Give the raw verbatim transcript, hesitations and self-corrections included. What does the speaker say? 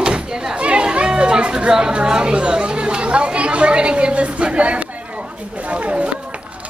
Thanks for driving around with us. Oh, and we're gonna give this to firefighter.